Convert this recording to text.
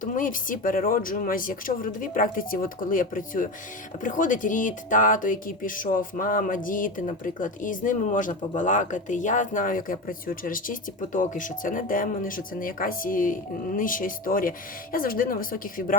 Ми всі перероджуємось. Якщо в родовій практиці, от коли я працюю, приходить рід, тато, який пішов, мама, діти, наприклад, і з ними можна побалакати. Я знаю, як я працюю через чисті потоки, що це не демони, що це не якась нижча історія. Я завжди на високих вібраціях.